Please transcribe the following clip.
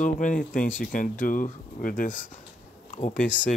So many things you can do with this Opay.